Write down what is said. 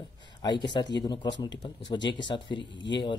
आई के साथ ये दोनों क्रॉस मल्टीपल, उसके बाद जे के साथ फिर ये और।